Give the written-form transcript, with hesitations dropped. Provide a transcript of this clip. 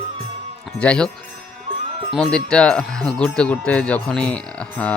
যাই হোক, মন্দিরটা ঘুরতে ঘুরতে যখনই